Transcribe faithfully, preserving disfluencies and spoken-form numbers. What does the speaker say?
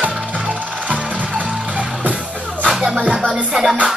찾아 몰라보는 사람.